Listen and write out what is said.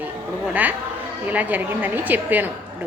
ఇప్పుడు కూడా ఇలా జరిగిందని చెప్పాను.